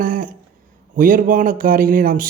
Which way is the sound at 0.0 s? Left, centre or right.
Right.